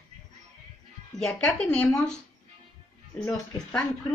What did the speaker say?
Y acá tenemos los que están crudos.